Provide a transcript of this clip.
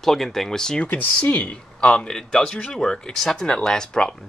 Plugin thing was so you could see that it does usually work, except in that last problem.